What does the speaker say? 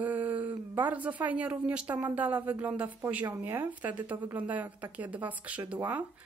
Bardzo fajnie również ta mandala wygląda w poziomie, wtedy to wygląda jak takie dwa skrzydła.